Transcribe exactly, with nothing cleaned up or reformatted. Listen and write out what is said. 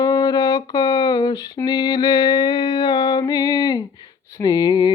আকাশ নীলে আমি। স্নিগ্ধ।